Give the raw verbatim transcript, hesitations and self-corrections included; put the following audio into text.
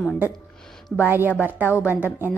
ഭാര്യ ഭർത്താവ് ബന്ധം എന്ന.